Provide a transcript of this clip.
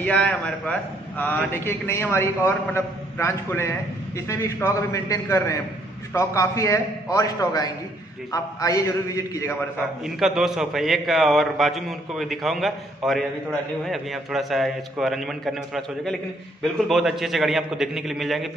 भैया है हमारे पास। देखिए एक नई हमारी एक और मतलब ब्रांच खोले हैं, इसमें भी स्टॉक अभी मेंटेन कर रहे हैं, स्टॉक काफ़ी है और स्टॉक आएंगी। आप आइए जरूर विजिट कीजिएगा हमारे शॉप में। इनका दो शॉप है, एक और बाजू में उनको भी दिखाऊंगा, और ये अभी थोड़ा न्यू है, अभी आप थोड़ा सा इसको अरेंजमेंट करने में थोड़ा सा हो जाएगा, लेकिन बिल्कुल बहुत अच्छी अच्छी गाड़ियाँ आपको देखने के लिए मिल जाएंगी।